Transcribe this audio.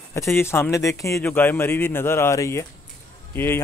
अच्छा, ये सामने देखें, ये जो गाय मरी हुई नज़र आ रही है, ये।